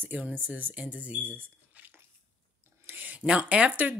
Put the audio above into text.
Illnesses and diseases. Now, after